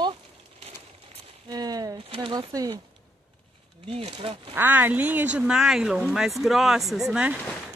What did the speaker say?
É, esse negócio aí. Linha, será? Ah, linha de nylon, mais grossas, né?